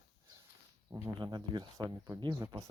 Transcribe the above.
Вон вже на двір самі побігли.